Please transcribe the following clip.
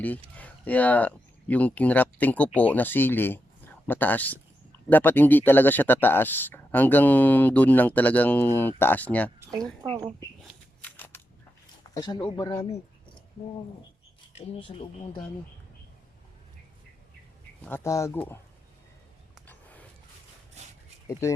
Kaya yung kinrafting ko po na sili, mataas. Dapat hindi talaga siya tataas. Hanggang doon lang talagang taas niya. Ayun pa, oh. Ay, sa loob marami. Ayun, sa loob ang dami. Nakatago. Ito.